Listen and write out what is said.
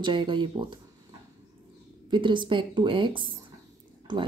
जाएगा ये both with respect to x twice.